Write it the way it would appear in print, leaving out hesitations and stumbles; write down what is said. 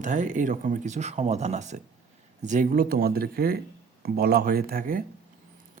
অধ্যায়ে এই রকমের কিছু সমাধান আছে যেগুলো তোমাদেরকে বলা হয়ে থাকে।